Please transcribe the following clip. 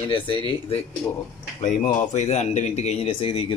രസയിൽ ഇത് flame off ചെയ്ത് 2 minute കഴിഞ്ഞ് രസം.